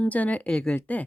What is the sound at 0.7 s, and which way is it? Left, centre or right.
Speech, left.